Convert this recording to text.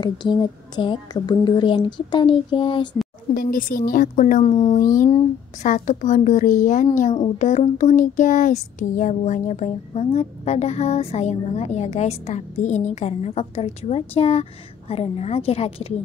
Pergi ngecek kebun durian kita nih guys. Dan di sini aku nemuin satu pohon durian yang udah runtuh nih guys. Dia buahnya banyak banget, padahal sayang banget ya guys. Tapi ini karena faktor cuaca, karena akhir-akhir